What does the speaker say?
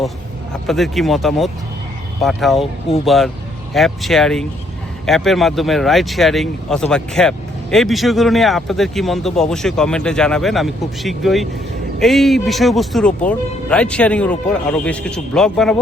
আপনাদের কি মতামত? পাঠাও, Uber, app sharing, অ্যাপের মাধ্যমে রাইড শেয়ারিং অথবা ক্যাব, এই বিষয়গুলো নিয়ে আপনাদের কি মন্তব্য অবশ্যই কমেন্টে জানাবেন। আমি খুব শীঘ্রই এই বিষয়বস্তুর ওপর, রাইড শেয়ারিংয়ের ওপর আরও বেশ কিছু ব্লগ বানাবো।